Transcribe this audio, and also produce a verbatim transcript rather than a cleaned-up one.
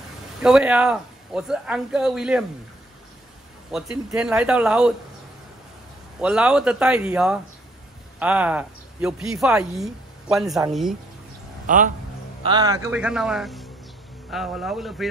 各位啊，我是安哥威廉，我今天来到老挝，我老挝的代理哦，啊，有批发鱼、观赏鱼，啊啊，各位看到吗？啊，我老挝的非。